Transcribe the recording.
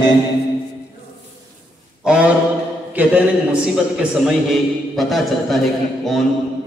हैं और कहते हैं मुसीबत के समय ही पता चलता है कि कौन।